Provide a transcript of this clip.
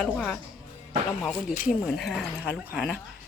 ลูกค้า เราเหมากันอยู่ที่15,000นะคะ ลูกค้านะ